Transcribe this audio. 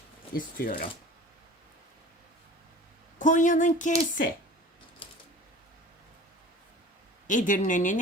istiyorum. Konya'nın K'si, Edirne'nin